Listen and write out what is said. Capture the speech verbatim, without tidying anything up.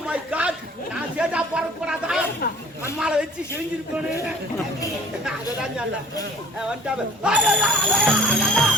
My God, நான் சேட்டா போறக்கூடாதா? அம்மால வச்சு செஞ்சிருப்பேனு. அததான் சொன்னேன். வந்துட்டாங்க. ஐயோ, ஐயோ, ஐயோ, ஐயோ.